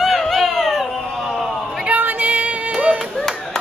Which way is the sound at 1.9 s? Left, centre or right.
Right.